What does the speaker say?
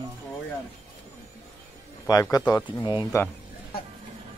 Pipe ka toh ti mong ta.